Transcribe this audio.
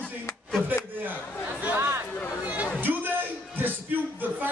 To play their. Do they dispute the fact?